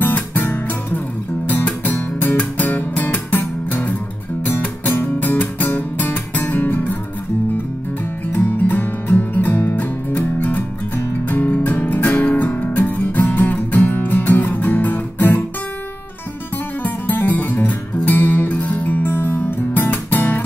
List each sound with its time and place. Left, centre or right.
0.0 s music: left
8.3 s music: left
16.8 s music: left